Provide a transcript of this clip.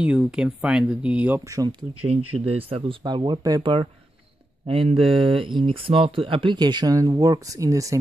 You can find the option to change the status bar wallpaper, and in Xnote application it works in the same